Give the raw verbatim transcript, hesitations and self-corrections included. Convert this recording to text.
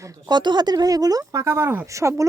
কত হাতের ভাই এগুলো? পাকা বারো হাত। সবগুলো।